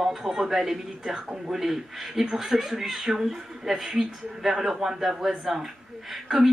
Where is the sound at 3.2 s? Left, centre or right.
Centre.